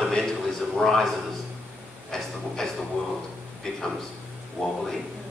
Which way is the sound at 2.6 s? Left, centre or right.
Centre.